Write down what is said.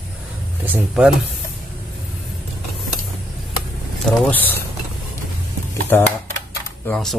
Kita simpan. Terus kita langsung.